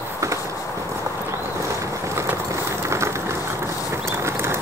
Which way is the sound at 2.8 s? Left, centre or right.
Right.